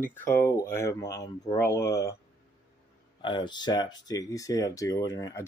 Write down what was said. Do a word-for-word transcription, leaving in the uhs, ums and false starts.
Coat. I have my umbrella. I have chapstick. He said I have deodorant. I